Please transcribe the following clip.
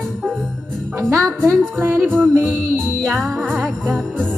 And nothing's plenty for me. I got the